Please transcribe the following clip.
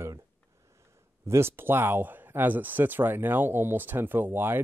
This plow, as it sits right now, almost 10 foot wide.